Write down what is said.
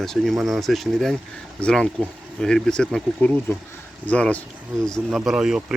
Сьогодні в мене насичений день. Зранку гербіцид на кукурудзу. Зараз набираю.